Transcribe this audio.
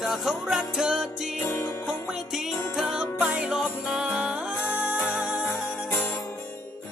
ถ้าเขารักเธอจริงคงไม่ทิ้งเธอไปหรอกนะ